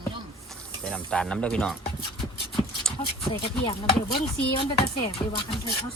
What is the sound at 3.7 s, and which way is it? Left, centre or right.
Chopping, centre.